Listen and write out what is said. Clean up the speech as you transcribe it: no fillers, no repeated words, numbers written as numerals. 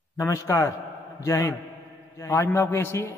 नमस्कार, जय हिंद। आज मैं आपको ऐसी